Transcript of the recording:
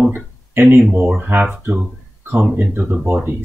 Anymore have to come into the body.